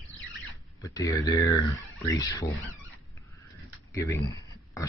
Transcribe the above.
But they are there, graceful, giving us.